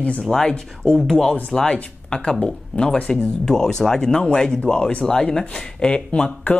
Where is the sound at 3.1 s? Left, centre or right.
Centre.